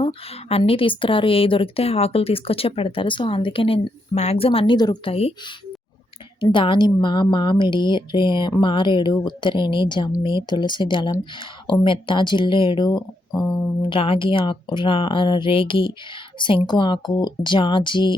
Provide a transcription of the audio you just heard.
అన్నీ తీసుకురారు, ఏవి దొరికితే ఆకులు తీసుకొచ్చే పెడతారు. సో అందుకే నేను మ్యాక్సిమం అన్నీ దొరుకుతాయి. దానిమ్మ, మామిడి, మారేడు, ఉత్తరేణి, జమ్మి, తులసి దళం, ఉమ్మెత్త, జిల్లేడు, రాగి ఆకు, రేగి, శంకు ఆకు, జాజి.